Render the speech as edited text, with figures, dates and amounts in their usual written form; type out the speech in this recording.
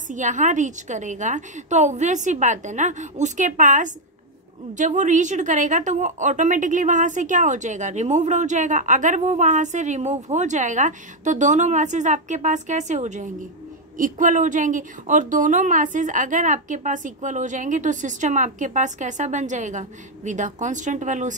यहाँ रीच करेगा तो ऑब्वियस सी बात है ना, उसके पास जब वो रीच करेगा तो वो ऑटोमेटिकली वहां से क्या हो जाएगा, रिमूव्ड हो जाएगा। अगर वो वहां से रिमूव हो जाएगा तो दोनों मासेस आपके पास कैसे हो जाएंगे, इक्वल हो जाएंगे। और दोनों मासेस अगर आपके पास इक्वल हो जाएंगे तो सिस्टम आपके पास कैसा बन जाएगा, with a constant velocity.